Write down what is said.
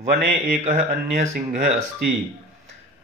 वने एकः अन्यः सिंहः अस्ति।